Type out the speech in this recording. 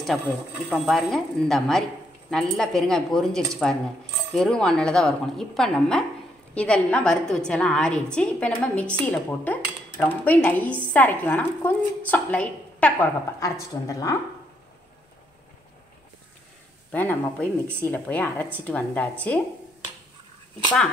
போயிடும். இப்போ பாருங்கள், இந்த மாதிரி நல்லா பெருங்காயம் பொரிஞ்சிருச்சு பாருங்கள். வெறும் வானலில் தான் வறுக்கணும். இப்போ நம்ம இதெல்லாம் வறுத்து வச்செல்லாம் ஆறிடுச்சு. இப்போ நம்ம மிக்சியில் போட்டு ரொம்ப நைஸாக அரைக்க வேணாம், கொஞ்சம் லைட்டாக குழப்ப அரைச்சிட்டு வந்துடலாம். இப்போ நம்ம போய் மிக்சியில் போய் அரைச்சிட்டு வந்தாச்சு. இப்போ